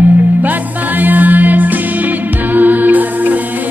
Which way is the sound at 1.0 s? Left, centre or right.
Right.